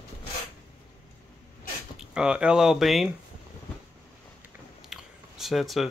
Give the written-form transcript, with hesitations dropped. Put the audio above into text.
LL Bean. So it's a